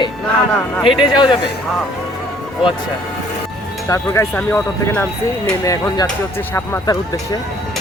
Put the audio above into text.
না না না, হেঁটে যাওয়া যাবে? ও আচ্ছা। তারপর গাইস আমি অটো থেকে নামছি, নেমে এখন যাচ্ছি হচ্ছে সাপমাথার উদ্দেশ্যে।